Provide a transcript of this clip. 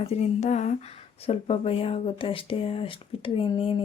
ಅದರಿಂದ ಸ್ವಲ್ಪ ಭಯ ಆಗುತ್ತೆ ಅಷ್ಟೇ. ಅಷ್ಟು ಬಿಟ್ಟರೆ ಇನ್ನೇನು.